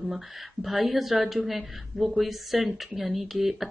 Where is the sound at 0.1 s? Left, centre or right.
Centre.